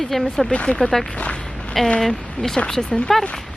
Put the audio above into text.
Idziemy sobie tylko tak jeszcze przez ten park.